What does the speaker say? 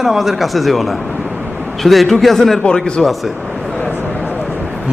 নামাজের কাছে যেও না। শুধু এটুকুই আছে না, এরপরে কিছু আছে?